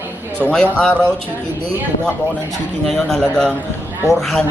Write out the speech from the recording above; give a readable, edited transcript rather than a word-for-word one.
So ngayong araw, Chiki Day, kumuha po ako ng Chiki ngayon halagang 400.